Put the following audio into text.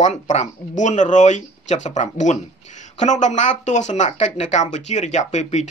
1979។ ក្នុងដំណើរទស្សនកិច្ចនៅកម្ពុជារយៈពេល2